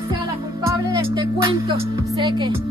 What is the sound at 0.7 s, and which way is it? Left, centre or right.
Speech, centre.